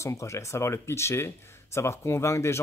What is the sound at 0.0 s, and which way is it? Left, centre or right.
Speech, left.